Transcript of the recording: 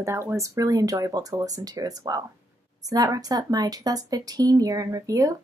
That was really enjoyable to listen to as well. So that wraps up my 2015 year in review.